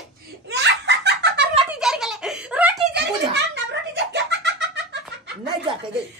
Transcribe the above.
रोटी जर गेलै, रोटी जर गेलै, नाम नाम रोटी जर गेलै। नहीं जाते गई।